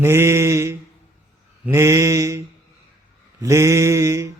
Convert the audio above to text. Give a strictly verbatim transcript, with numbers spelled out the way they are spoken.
နေနေလေ။